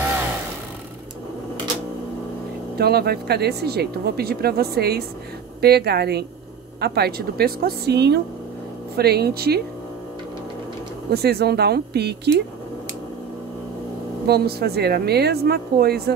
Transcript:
Então, ela vai ficar desse jeito. Eu vou pedir pra vocês pegarem a parte do pescocinho, frente. Vocês vão dar um pique. Vamos fazer a mesma coisa.